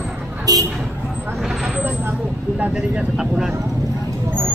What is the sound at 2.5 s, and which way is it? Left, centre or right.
Vehicle, centre.